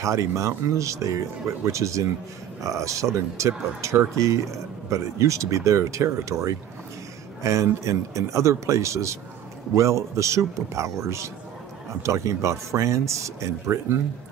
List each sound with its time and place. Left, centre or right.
0.0 s speech: right